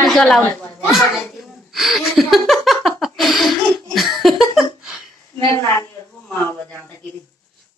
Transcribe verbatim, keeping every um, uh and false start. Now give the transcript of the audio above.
टिका लाउनु। मेरो नानीहरू म अब जाँदाखेरि।